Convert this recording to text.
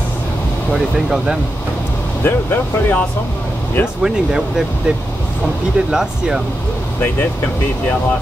What do you think of them? They're pretty awesome. Yeah. Who's winning? They competed last year. They did compete, yeah, last.